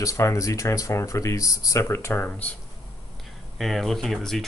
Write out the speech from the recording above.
Just find the z-transform for these separate terms. And looking at the z